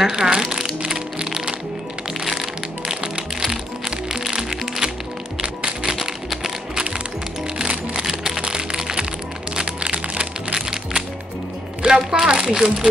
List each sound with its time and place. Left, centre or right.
0.0 s music: centre
4.1 s music: centre
5.4 s music: right
5.9 s music: centre
12.3 s speech: centre